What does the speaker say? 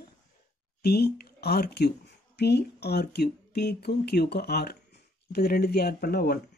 PRQ, PRQ, பிக்கும் கியூக்கும் R. இப்போ இது ரெண்டுத்தையும் ஆட் பண்ணால் 1.